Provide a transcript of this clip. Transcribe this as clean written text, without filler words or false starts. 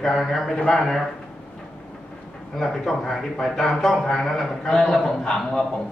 กลางนะครับไม่ใช่บ้านนะครับ นั่นแหละคือช่องทางที่ไปตามช่องทางนั้นแหละมันเข้า แล้วผมถามว่าผม